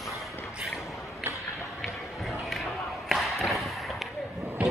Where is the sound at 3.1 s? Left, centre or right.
Centre.